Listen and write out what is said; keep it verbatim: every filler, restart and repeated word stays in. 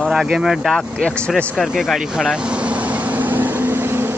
और आगे में डाक एक्सप्रेस करके गाड़ी खड़ा है।